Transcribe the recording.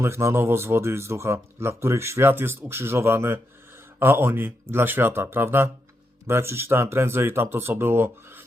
Na nowo z wody i z ducha, dla których świat jest ukrzyżowany, a oni dla świata, prawda? Bo jak przeczytałem prędzej tamto, co było.